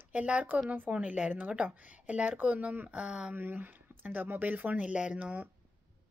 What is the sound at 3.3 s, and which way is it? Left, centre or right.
Speech, right.